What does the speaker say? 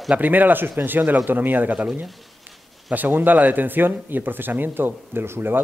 La primera, la suspensión de la autonomía de Cataluña. La segunda, la detención y el procesamiento de los sublevados.